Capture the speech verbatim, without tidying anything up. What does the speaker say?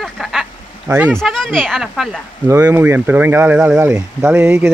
Ah, Ahí. ¿Sabes a dónde? A la falda. Lo veo muy bien, pero venga, dale, dale, dale. Dale ahí que...